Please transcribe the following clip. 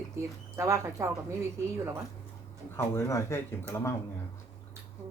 ติดแต่ว่าเขาเจ้าก็มีวิธีอยู่หรอวะ เขาไว้หน่อยแค่ฉิมกะละมังไง